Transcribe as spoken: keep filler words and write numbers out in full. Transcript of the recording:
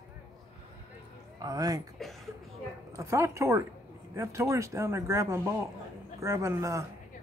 I think. I thought Tori, that Tori's down there grabbing ball, grabbing uh,